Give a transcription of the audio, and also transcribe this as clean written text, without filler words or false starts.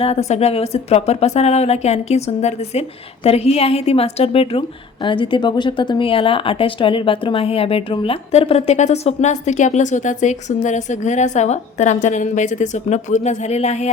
आता सगळा व्यवस्थित प्रॉपर पसारा लावला की आणखी सुंदर दिसेल. तर ही आहे ती मास्टर बेडरूम, जिथे बघू शकता तुम्ही याला attach toilet bathroom आहे या बेडरूमला. तर प्रत्येकाचं स्वप्न असतं की आपलं स्वतःचं एक सुंदर असं घर असावं. तर आमच्या ननंदबाईचं ते स्वप्न पूर्ण झालेलं आहे.